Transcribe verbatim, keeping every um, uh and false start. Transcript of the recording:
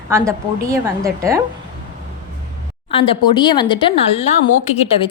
அந்த பொடியை வந்துட்டு அந்த பொடியை வந்துட்டு நல்லா மூக்குக்கிட்ட வச்சு.